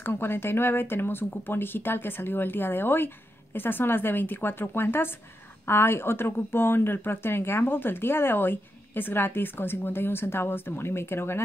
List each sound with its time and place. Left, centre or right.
0.0 s speech: left